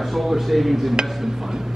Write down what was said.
Solar Savings Investment Fund.